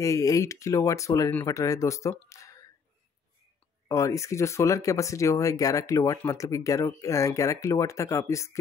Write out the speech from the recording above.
ये 8 kilowatt solar inverter है दोस्तों, और इसकी जो सोलर कैपेसिटी वो है 11 किलोवाट, मतलब कि 11 किलोवाट तक आप